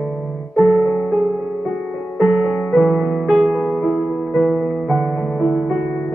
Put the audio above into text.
(no speech)